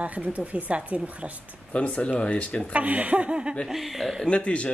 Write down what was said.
خدمته في ساعتين وخرجت. فنسألوها ايش كانت تخمم. النتيجة.